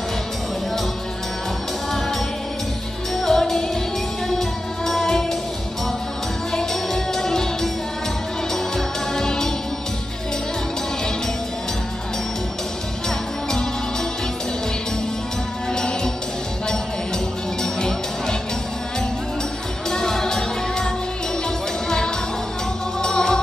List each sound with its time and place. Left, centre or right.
3.2 s music: centre
6.5 s music: centre
8.7 s music: centre
15.7 s music: centre
17.7 s music: centre
19.9 s music: centre